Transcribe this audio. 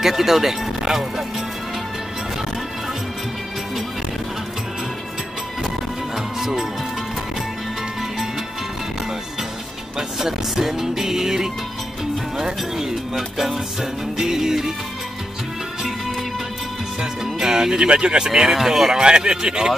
Tiket kita udah. Ah, udah. Langsung masak sendiri, mandi makan sendiri. Nah, cuci baju nggak sendiri tuh, orang lain ya.